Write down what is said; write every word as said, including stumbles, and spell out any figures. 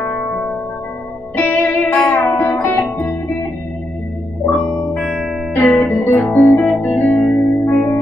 (no speech)